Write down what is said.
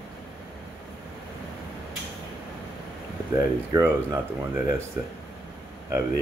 But daddy's girl is not the one that has to have the